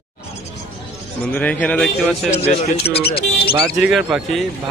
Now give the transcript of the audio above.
বন্ধুরা, এখানে দেখতে পাচ্ছেন বেশ কিছু বাজরিগার পাখি।